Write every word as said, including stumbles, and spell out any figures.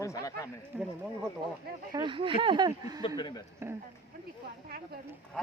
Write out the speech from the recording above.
สารคามเนี่ย ยังไงมันมีพ่อโต มันเป็นยังไง มันติดขวางทางเพิ่น